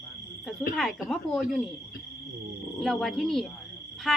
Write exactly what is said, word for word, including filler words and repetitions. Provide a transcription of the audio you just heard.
ก็สุดท้ายก็มาโผล่อยู่นี่ แล้วว่าที่นี่